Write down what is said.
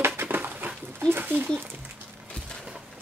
ピリピリ。